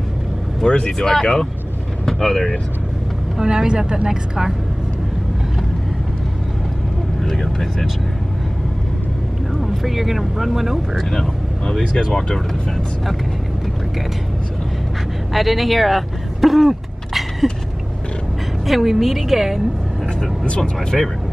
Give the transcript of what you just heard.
Where is he? Do I go? Oh, there he is. Oh, now he's at that next car. Really got to pay attention. No, I'm afraid you're going to run one over. I know. Well, these guys walked over to the fence. Okay, I think we're good. So. I didn't hear a boop. And we meet again. This one's my favorite.